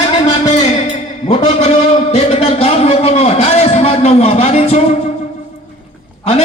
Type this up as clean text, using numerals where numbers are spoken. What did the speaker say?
માટે મોટો કર્યો તે બદલ ગામ લોકોનો, અઢારે સમાજનો હું આભારી છું. અને